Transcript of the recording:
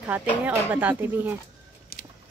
खाते हैं और बताते भी हैं।